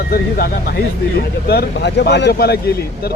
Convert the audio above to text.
जर ही जागा नाहीच दिली तर भाजपाला गेली तर.